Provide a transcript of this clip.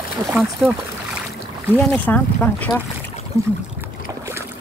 Was meinst du? Wie eine Sandbank, schau.